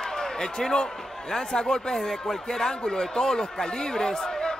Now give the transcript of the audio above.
El chino lanza golpes desde cualquier ángulo, de todos los calibres.